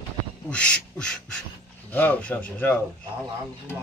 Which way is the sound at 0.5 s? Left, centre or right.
Centre.